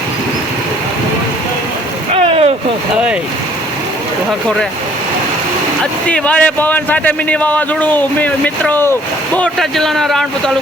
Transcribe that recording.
અતિ ભારે પવન સાથે મિની વાવાઝોડું મિત્રો, બોટાદ જિલ્લાના રાણપુર તાલુકા.